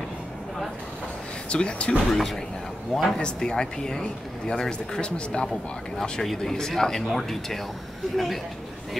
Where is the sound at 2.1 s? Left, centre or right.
Centre.